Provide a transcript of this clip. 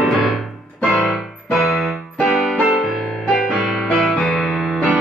(no speech)